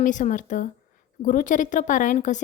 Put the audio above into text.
स्वामी समर्थ. गुरुचरित्र पारायण कसे?